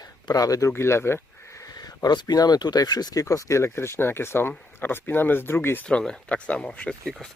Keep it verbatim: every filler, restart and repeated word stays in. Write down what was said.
Prawy, drugi lewy. Rozpinamy tutaj wszystkie kostki elektryczne, jakie są. Rozpinamy z drugiej strony tak samo wszystkie kostki.